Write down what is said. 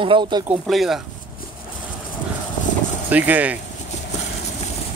Router cumplida. Así que.